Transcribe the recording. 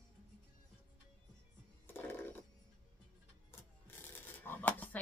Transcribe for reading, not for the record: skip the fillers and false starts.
I'm about to say.